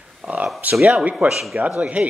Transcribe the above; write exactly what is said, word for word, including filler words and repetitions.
Uh, so yeah, we question God. It's like, hey,